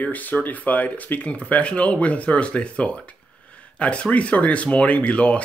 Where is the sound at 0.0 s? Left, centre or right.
Left.